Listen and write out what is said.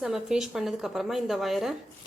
நம்ம ஃபினிஷ் பண்ணதுக்கப்புறமா இந்த ஒயரை